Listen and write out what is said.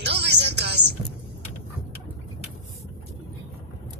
Новый заказ.